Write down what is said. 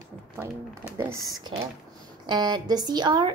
Point like this, okay. And the CR